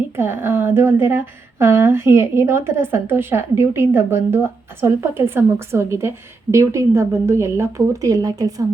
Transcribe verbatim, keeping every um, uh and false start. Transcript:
ಕ ಅದು ಅಲ್ದಿರ ಏನೋ ಒಂಥರ ಸಂತೋಷ. ಡ್ಯೂಟಿಯಿಂದ ಬಂದು ಸ್ವಲ್ಪ ಕೆಲಸ ಮುಗಿಸೋಗಿದೆ. ಡ್ಯೂಟಿಯಿಂದ ಬಂದು ಎಲ್ಲ ಪೂರ್ತಿ ಎಲ್ಲ ಕೆಲಸ.